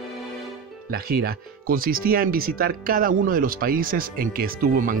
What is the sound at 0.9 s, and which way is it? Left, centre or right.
Speech, right.